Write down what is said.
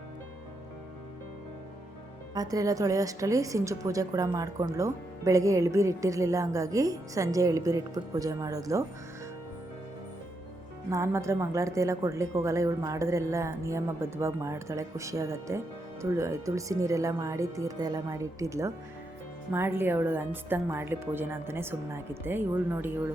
ಪಾತ್ರೆ ಎಲ್ಲ ತೊಳೆಯೋಷ್ಟರಲ್ಲಿ ಸಿಂಚು ಪೂಜೆ ಕೂಡ ಮಾಡಿಕೊಂಡ್ಲು. ಬೆಳಗ್ಗೆ ಎಳ್ಬೀರು ಇಟ್ಟಿರಲಿಲ್ಲ, ಹಂಗಾಗಿ ಸಂಜೆ ಎಳ್ಬೀರು ಇಟ್ಬಿಟ್ಟು ಪೂಜೆ ಮಾಡಿದ್ಲು. ನಾನು ಮಾತ್ರ ಮಂಗಳಾರತಿ ಎಲ್ಲ ಕೊಡ್ಲಿಕ್ಕೆ ಹೋಗಲ್ಲ, ಇವಳು ಮಾಡಿದ್ರೆಲ್ಲ ನಿಯಮಬದ್ಧವಾಗಿ ಮಾಡ್ತಾಳೆ, ಖುಷಿಯಾಗತ್ತೆ. ತುಳಸಿ ನೀರೆಲ್ಲ ಮಾಡಿ ತೀರ್ಥ ಎಲ್ಲ ಮಾಡಿ ಇಟ್ಟಿದ್ಲು. ಮಾಡಲಿ ಅವಳು ಅನ್ಸ್ದಂಗೆ ಮಾಡಲಿ ಪೂಜೆನ ಅಂತಲೇ ಸುಮ್ಮನಾಗಿದ್ದೆ. ಇವಳು ನೋಡಿ ಇವಳು.